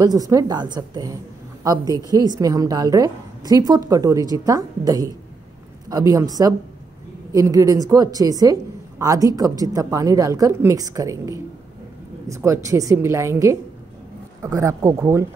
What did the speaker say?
उसमें डाल सकते हैं। अब देखिए इसमें हम डाल रहे हैं 3/4 कटोरी जितना दही। अभी हम सब इंग्रेडिएंट्स को अच्छे से आधी कप जितना पानी डालकर मिक्स करेंगे। इसको अच्छे से मिलाएंगे। अगर आपको घोल